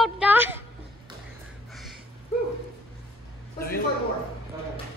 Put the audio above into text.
Die. Whew. Let's do five more. Okay.